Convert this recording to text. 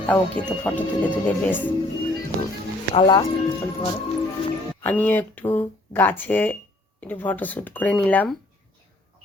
তা ওকে তো ফটো তুলে তুলে বেশ আলা বলতে পারো। আমিও একটু গাছে একটু ফটোশ্যুট করে নিলাম।